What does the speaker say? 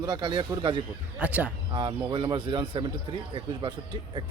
Kaliakair, Gazipur. আচ্ছা। আর mobile number 017232162।